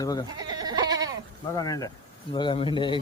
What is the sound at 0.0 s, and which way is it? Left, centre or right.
Speech, centre.